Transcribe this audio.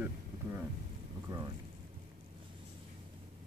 Look around. Look around.